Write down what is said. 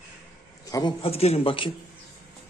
Tamam, hadi gelin bakayım.